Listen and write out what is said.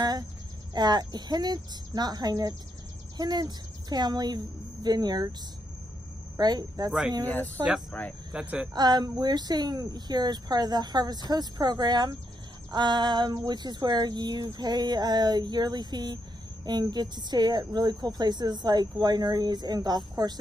At Hinnant, not Hinnant, Hinnant Family Vineyards, right? That's the name of this place? Yep, right. That's it. We're staying here as part of the Harvest Host program, which is where you pay a yearly fee and get to stay at really cool places like wineries and golf courses.